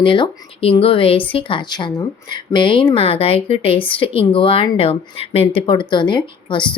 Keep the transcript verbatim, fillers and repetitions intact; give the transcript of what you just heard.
నూనెలో ఇంగువ వేసి కాచాను. మెయిన్ మాగాయకి టేస్ట్ ఇంగువ అండ్ మెంతి పొడితోనే వస్తుంది.